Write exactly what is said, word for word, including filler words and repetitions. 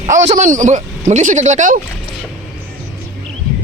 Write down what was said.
Aw sa man mag- maglisod kag lakaw?